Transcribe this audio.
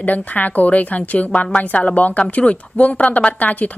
ដឹងថាកូរ៉េខាងជើងបានបាញ់សាកល្បងកាំជ្រួចវងប្រតិបត្តិការជាថ្